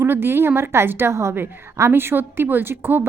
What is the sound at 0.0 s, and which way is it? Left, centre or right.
A woman's voice, right.